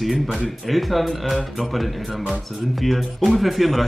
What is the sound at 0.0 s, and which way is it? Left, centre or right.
Speech, centre.